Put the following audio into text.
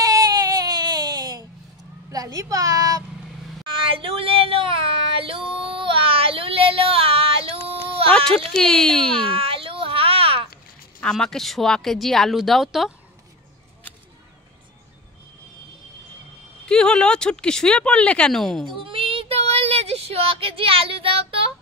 Lollipop. আলু লে লো আলু, আলু লে লো আলু। ও ছুটকি, আলু। হ্যাঁ, আমাকে 1.25 কেজি আলু দাও তো। কি হলো ছুটকি, শুয়ে পড়লে কেন? তুমি তো বললে যে 1.25 কেজি আলু দাও তো।